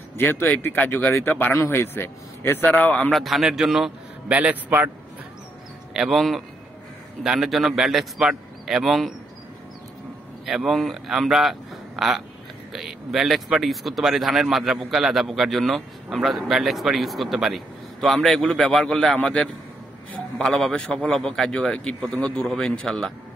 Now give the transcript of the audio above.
যেহেতু এটি কার্যকারিতা বাড়ানো হয়েছে। এছাড়াও আমরা ধানের জন্য বেল এক্সপার্ট এবং ধানের জন্য বেল্ট এক্সপার্ট এবং আমরা belt expert use করতে পারি। ধানের মাজরা পোকা, লেদা পোকার জন্য আমরা belt expert use করতে পারি। তো আমরা এগুলো ব্যবহার করলে আমাদের ভালোভাবে সফল হবো, কার্যকারী কীটপতঙ্গ দূর হবে ইনশাল্লাহ।